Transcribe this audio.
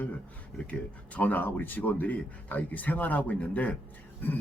이렇게 저나 우리 직원들이 다 이렇게 생활하고 있는데.